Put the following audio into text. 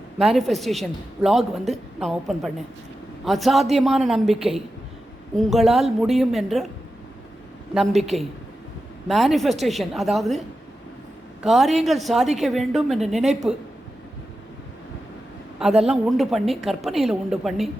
Manifestation vlog வந்து நான் open பண்ணேன். அசாத்தியமான நம்பிக்கை, உங்களால் முடியும் என்ற நம்பிக்கை, மேனிஃபெஸ்டேஷன் அதாவது காரியங்கள் சாதிக்க வேண்டும் என்ற நினைப்பு, அதெல்லாம் உண்டு பண்ணி கற்பனையில் உண்டு பண்ணி.